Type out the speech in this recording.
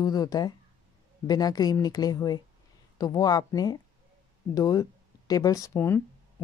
दूध होता है बिना क्रीम निकले हुए, तो वो आपने 2 टेबल स्पून।